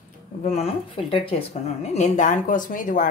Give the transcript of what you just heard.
ఇప్పుడు మనం ఫిల్టర్ చేసుకున్నామండి. నేను దానికోసమే ఇది.